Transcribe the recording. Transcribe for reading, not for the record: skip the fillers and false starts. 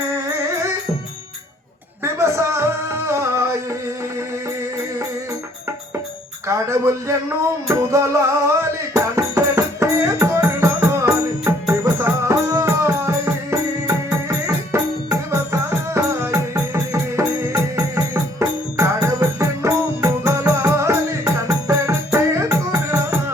விவசாயி கடவுள் என்னும் முதலாளி கண்டெடுத்தே தொழிலாளி. விவசாயி, விவசாயி, கடவுள் என்னும் முதலாளி கண்டெடுத்தே தொழிலாளி.